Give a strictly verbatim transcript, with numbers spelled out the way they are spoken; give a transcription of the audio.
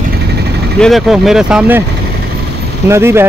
ये देखो मेरे सामने नदी बह।